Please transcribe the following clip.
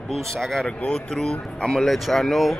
Booths I gotta go through. I'm gonna let y'all know.